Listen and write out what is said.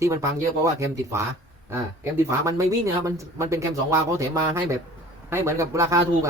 ที่มันพังเยอะเพราะว่า cam ติดฝา Cam ติดฝามันไม่วิ่งนะครับมันเป็น cam สองวาล์วเขาแถมมาให้แบบให้เหมือนกับราคาถูก